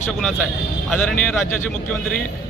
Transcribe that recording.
कुणाचा आहे? आदरणीय राज्याचे मुख्यमंत्री.